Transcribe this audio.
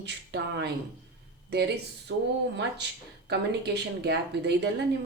Time. There is so much communication gap ಇದೆ. ಇದೆಲ್ಲ ನಿಮ್ಗೆ.